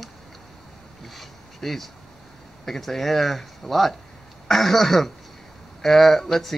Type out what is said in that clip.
Jeez. I can say a lot. Let's see.